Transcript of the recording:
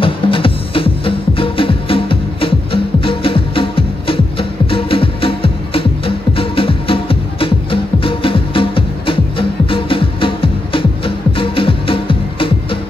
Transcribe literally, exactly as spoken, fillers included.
(no speech)